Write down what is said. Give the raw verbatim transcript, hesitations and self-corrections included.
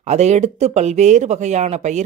அதையடுத்து பல்வேறு வகையான பயிர்.